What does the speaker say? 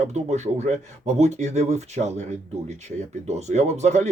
Я думаю, що вже, мабуть, і не вивчали Рендуліча, я підозрюю. Я вам взагалі.